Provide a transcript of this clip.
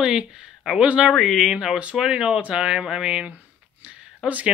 I was never eating. I was sweating all the time. I mean, I was skinny.